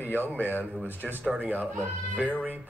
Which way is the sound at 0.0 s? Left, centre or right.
Left.